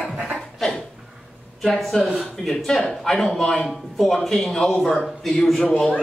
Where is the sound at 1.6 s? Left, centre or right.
Centre.